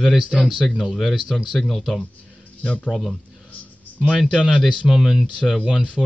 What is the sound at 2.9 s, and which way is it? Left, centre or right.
Speech, centre.